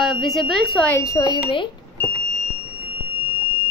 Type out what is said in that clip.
visible, so I'll show you. Wait.